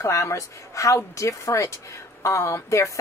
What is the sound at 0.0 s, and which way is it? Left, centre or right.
Speech, left.